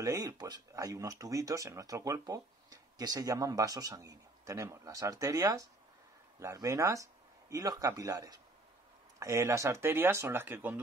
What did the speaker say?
Ir? Pues hay unos tubitos en nuestro cuerpo que se llaman vasos sanguíneos. Tenemos las arterias, las venas y los capilares. Las arterias son las que conducen